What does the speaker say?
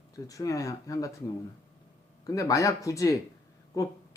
저 충향 향 같은 경우는. 근데 만약 굳이 꼭.